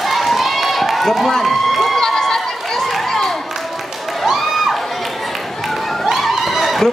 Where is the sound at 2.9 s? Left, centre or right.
Centre.